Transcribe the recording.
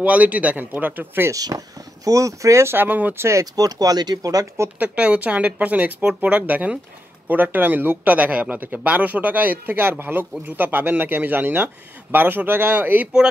Quality দেখেন প্রোডাক্টের fresh, full fresh এবং হচ্ছে export quality product, প্রত্যেকটাই হচ্ছে 100% এক্সপোর্ট প্রোডাক্ট। দেখেন প্রোডাক্টের আমি লুকটা দেখাই আপনাদেরকে। 1200 টাকা, এর থেকে আর ভালো জুতা পাবেন নাকি আমি জানি না। 1200 টাকা এই প্রোডাক্ট।